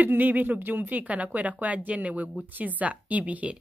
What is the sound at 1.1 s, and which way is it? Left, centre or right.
Speech, right.